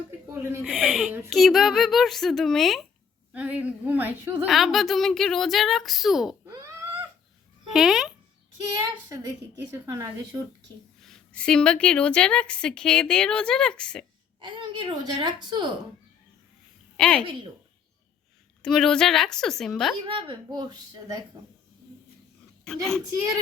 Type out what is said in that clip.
কোলে নিতে পারি। কিভাবে বসছো তুমি? আমি ঘুমাই শুধু। আব্বা, তুমি কি রোজা রাখছো? হ্যাঁ। খেয়ে আসছে দেখি কিছুক্ষণ আগে শুটকি। সিম্বা কি রোজা রাখছে? খেয়ে দিয়ে রোজা রাখছে? এখন কি রোজা রাখছো? এই, বিল্লু, তুমি রোজা রাখছো সিম্বা? কিভাবে বসছে দেখো, চেয়ারে।